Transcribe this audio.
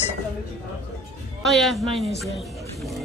Oh yeah, mine is, yeah.